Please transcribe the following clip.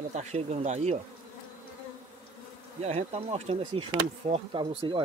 Ela tá chegando aí, ó. E a gente tá mostrando esse enxame forte pra vocês. Olha.